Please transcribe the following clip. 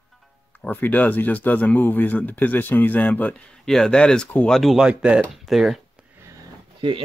Or if he does, he just doesn't move. He's in the position he's in. But yeah, that is cool. I do like that there.